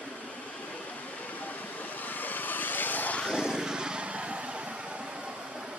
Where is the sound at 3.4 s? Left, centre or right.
Centre.